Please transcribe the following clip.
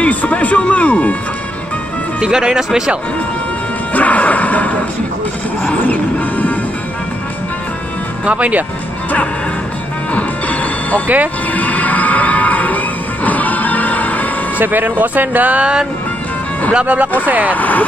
Special move. 3 Dyna special. Ngapain dia? Oke. Seperion Kosen dan bla bla bla Kosen.